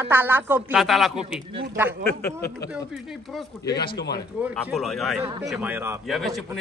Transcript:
Tata la copii. Tata la copii. Da. Te obișnui prost cu E gașcă mare. Acolo, ai, ce mai era. Ia vezi ce pune.